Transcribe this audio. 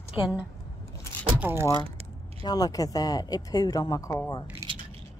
Fucking car. Y'all look at that. It pooed on my car.